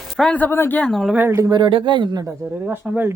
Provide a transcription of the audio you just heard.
Friends, അപ്പോൾ നോക്കിയാൽ നമ്മൾ വെൽഡിങ് പരിപാടിയൊക്കെ കഴിഞ്ഞിട്ടുണ്ട് കേട്ടോ. ചെറിയൊരു കഷ്ണം വെൽഡിങ്.